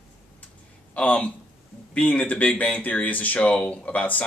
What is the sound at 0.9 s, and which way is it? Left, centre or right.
Speech, left.